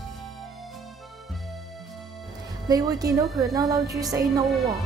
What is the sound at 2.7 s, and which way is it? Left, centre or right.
A woman's voice, centre.